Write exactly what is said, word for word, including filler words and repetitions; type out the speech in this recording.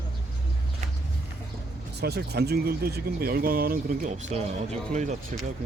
사실 관중들도 지금 뭐 열광하는 그런 게 없어요. 지금 플레이 자체가.